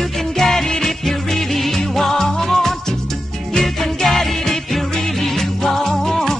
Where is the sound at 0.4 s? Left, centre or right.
Centre.